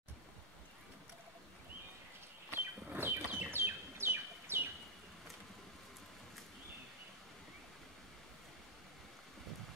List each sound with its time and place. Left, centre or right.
2.5 s bird: right